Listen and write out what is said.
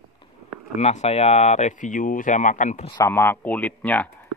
Pernah saya review, saya makan bersama kulitnya.